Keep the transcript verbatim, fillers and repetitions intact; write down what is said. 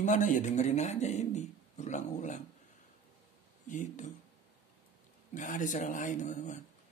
Gimana ya, dengerin aja ini berulang-ulang gitu. Nggak ada cara lain, teman-teman.